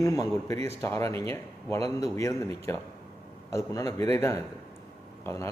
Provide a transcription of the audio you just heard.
நீங்களும் அங்கே ஒரு பெரிய ஸ்டாராக நீங்கள் வளர்ந்து உயர்ந்து நிற்கலாம். அதுக்குண்டான விதை தான் இது. அதனால்.